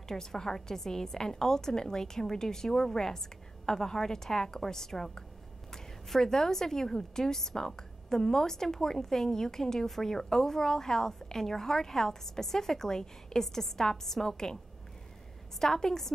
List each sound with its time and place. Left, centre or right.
0.1 s a woman's voice: centre
15.6 s a woman's voice: centre